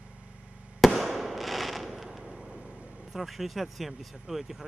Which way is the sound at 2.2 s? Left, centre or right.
Centre.